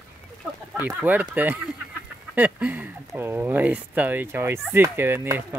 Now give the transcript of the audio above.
Y fuerte. Uy, esta bicha, hoy sí que venís con